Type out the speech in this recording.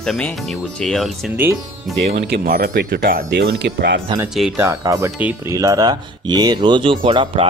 నీవు చేయవలసింది దేవునికి మొర్రపెట్టుట, దేవునికి ప్రార్థన చేయుట. కాబట్టి ప్రియులారా, ఏ రోజు కూడా